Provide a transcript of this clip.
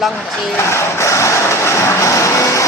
Lang kasi.